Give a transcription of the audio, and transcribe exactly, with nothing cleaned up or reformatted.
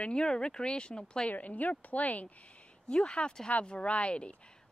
And you're a recreational player and you're playing, you have to have variety.